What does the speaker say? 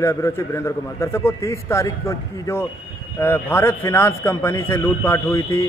Bureau chief Virendra Kumar. दर्शकों, 30 तारीख को की जो भारत फिनांस कंपनी से लूटपाट हुई थी।